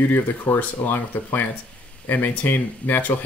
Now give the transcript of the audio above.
Beauty of the course along with the plants and maintain natural.